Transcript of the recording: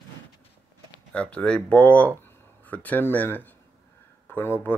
After they boil for 10 minutes, put them up